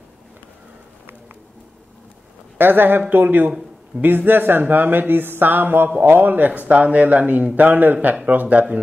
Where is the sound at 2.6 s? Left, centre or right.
Right.